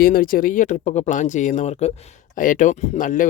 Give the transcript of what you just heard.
ഒരു ചെറിയ ട്രിപ്പൊക്കെ പ്ലാൻ ചെയ്യുന്നവർക്ക് ഏറ്റവും നല്ല.